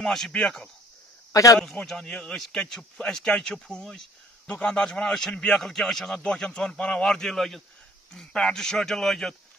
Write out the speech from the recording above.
ما چھِ بیکل۔ اچھا۔ سونٛچان یہِ أسۍ کیٛازِ چھِ، اَسہِ کیٛازِ چھِ پھٲنٛسۍ؟ دُکاندار چھِ وَنان أسۍ چھِنہٕ بیکل کینٛہہ، أسۍ چھِ آسان دۄہ کٮ۪ن ژۄن پَہرَن وردی لٲگِتھ، پینٹ شٲٹہِ لٲگِتھ۔